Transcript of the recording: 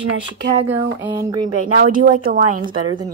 Chicago and Green Bay. Now, I do like the Lions better than